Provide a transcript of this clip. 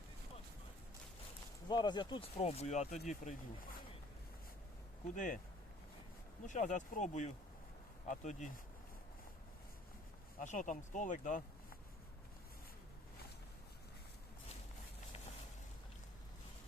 Зараз я тут спробую, а тоді прийду. Куди? Ну, зараз я спробую, а тоді. А що там, столик, да?